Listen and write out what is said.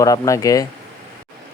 আপনাকে।